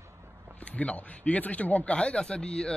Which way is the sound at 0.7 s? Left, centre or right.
Left.